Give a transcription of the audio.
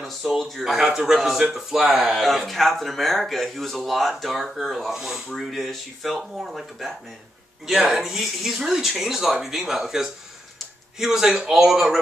A soldier. I have to represent the flag of Captain America. He was a lot darker, a lot more brutish. He felt more like a Batman. Yeah, and he's really changed a lot if you think about it, because he was like all about.